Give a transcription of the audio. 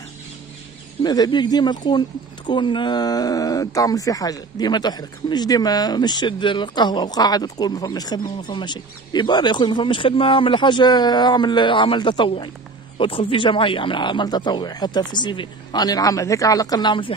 ماذا بيك ديما تكون تعمل في حاجة، ديما تحرك، مش ديما مش شد القهوة وقاعد وتقول ما فماش خدمة وما فما شيء. يبارا يا أخوي ما فماش خدمة، اعمل حاجة، اعمل عمل تطوعي، ادخل في جمعية، اعمل عمل تطوعي، حطها في CV، أنا العام هذاك على الأقل نعمل في.